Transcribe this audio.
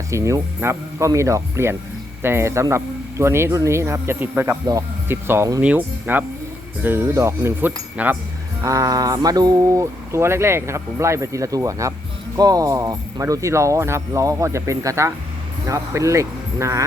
4 นิ้วนะครับ ก็มีดอกเปลี่ยน แต่สำหรับตัวนี้รุ่นนี้นะครับจะติดไปกับดอก 12 นิ้วนะครับ หรือดอก 1 ฟุตนะครับ มาดูตัวแรกๆนะครับ ผมไล่ไปทีละตัวนะครับ ก็ มาดูที่ล้อนะครับล้อก็จะเป็นกระทะนะครับ เป็นเหล็กหนา